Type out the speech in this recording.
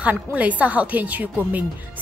Hắn cũng lấy ra Hạo Thiên Chùy của mình.